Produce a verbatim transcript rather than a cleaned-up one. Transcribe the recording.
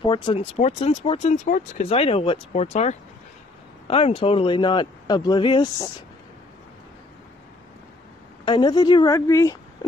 Sports and sports and sports and sports, because I know what sports are. I'm totally not oblivious. I know they do rugby.